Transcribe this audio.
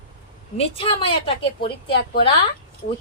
মিছা মায়াটাকে পরিত্যাগ করা।